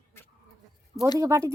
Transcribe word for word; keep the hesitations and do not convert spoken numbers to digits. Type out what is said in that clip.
বৌদিকে বাটি।